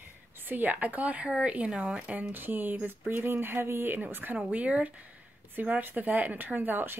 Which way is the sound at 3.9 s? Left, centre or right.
Right.